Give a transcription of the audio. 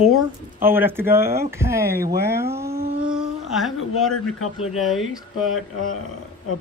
I would have to go, okay, well, I haven't watered in a couple of days, but